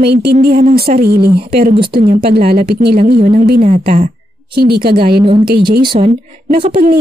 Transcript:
Maintindihan ang sarili pero gusto niyang paglalapit nilang iyon ng binata. Hindi kagaya noon kay Jason na kapag